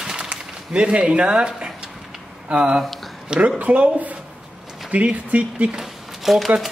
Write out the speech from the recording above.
Wir haben dann einen Rücklauf, gleichzeitig auch.